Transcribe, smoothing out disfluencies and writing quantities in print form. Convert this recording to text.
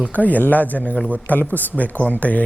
ಎಲ್ಲ ಜನಗಳಿಗೂ ತಲುಪಿಸ್ಬೇಕು ಅಂತ ಹೇಳಿ.